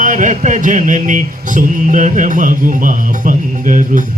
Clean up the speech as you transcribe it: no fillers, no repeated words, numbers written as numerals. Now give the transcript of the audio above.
భారత జనని సుందర మగుమా బంగారు.